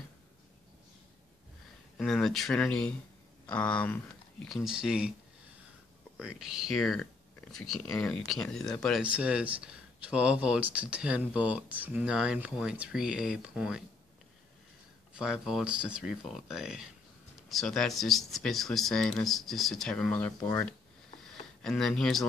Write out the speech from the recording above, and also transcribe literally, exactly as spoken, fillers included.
And then the Trinity, um, you can see right here, if you can't, you know, you can't see that, but it says twelve volts to ten volts, nine point three A point, five volts to three volt A. So that's just basically saying this is just a type of motherboard. And then here's a